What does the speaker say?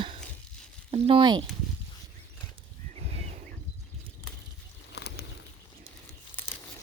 มันน้อย